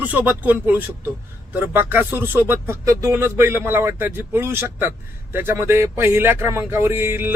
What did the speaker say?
सोबत कोण पळू शकतो? तर बकासूर सोबत फक्त दोनच बैल मला वाटतात जी पळू शकतात. त्याच्यामध्ये पहिल्या क्रमांकावर येईल.